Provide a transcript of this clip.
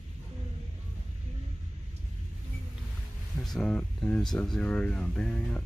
There's the news of zero Albania.